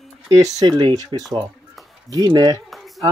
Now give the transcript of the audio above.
Excelente, pessoal. Guiné.